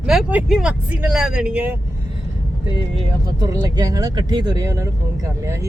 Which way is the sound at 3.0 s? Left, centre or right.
Centre.